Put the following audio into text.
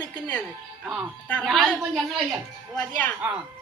നിൽക്കുന്നതാണ്. ആ, ഞാനിപ്പോ ഞങ്ങളയ്യ. ഓ, അതെയാ? ആ.